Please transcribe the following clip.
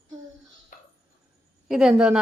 ഇതെന്തോന്ന്?